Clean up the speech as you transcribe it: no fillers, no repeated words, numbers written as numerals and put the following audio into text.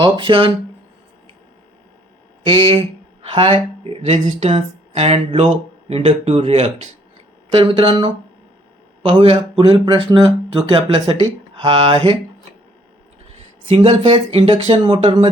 Option A, high resistance and low inductive reactance. तर मित्रांनो, पाहूया पुढील प्रश्न, जो की आपल्यासाठी हा आहे. Single phase induction मोटरमध्ये.